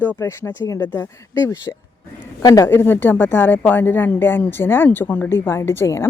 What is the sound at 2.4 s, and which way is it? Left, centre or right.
Speech, left.